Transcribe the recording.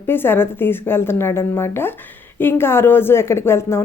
శరత్ తీసుకువెళ్తున్నాడు అనమాట. ఇంకా ఆ రోజు ఎక్కడికి వెళ్తున్నాం?